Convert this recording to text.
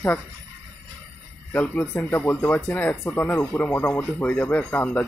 ক্যালকুলেশনটা বলতে পারছি না, 100 টনের উপরে মোটামুটি হয়ে যাবে একটা আন্দাজ।